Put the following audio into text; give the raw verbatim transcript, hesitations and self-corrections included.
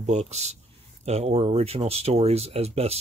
Books uh, or original stories as best.